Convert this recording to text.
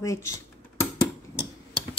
Već.